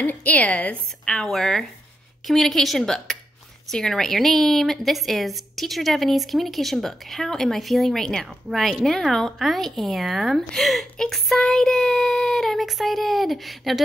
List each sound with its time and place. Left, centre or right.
0.0 s a woman's voice: left; by 13.8 s centre